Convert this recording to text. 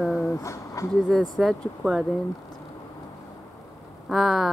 17h40. Ah.